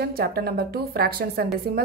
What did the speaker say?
Chapter number 2, Fractions and Decimals.